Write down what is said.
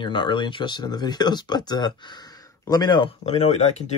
You're not really interested in the videos, but let me know. Let me know what I can do.